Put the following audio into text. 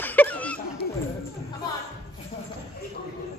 Come on.